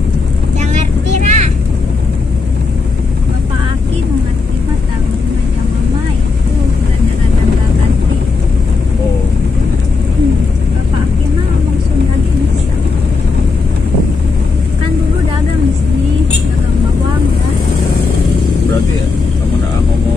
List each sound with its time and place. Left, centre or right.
1.2 s vehicle: right